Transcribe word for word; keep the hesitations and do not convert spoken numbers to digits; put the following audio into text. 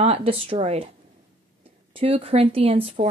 Not destroyed. Two Corinthians four.